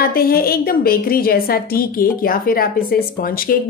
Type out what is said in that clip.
आते हैं एकदम बेकरी जैसा टी केक, या फिर आप इसे स्पॉन्ज केक।